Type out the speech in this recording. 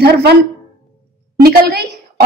इधर 1 निकल गई।